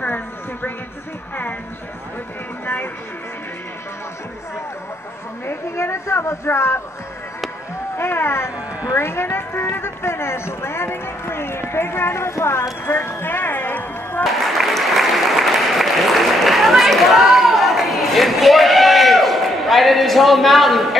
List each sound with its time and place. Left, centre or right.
0.0 s a sound: left
2.6 s music: left
5.8 s speech: left
8.0 s speech: left
12.8 s a sound: left
14.2 s applause: centre